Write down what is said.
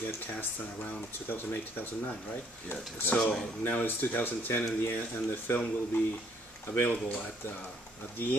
Get cast around 2008, 2009, right? Yeah, 2008. So now it's 2010, and the film will be available at the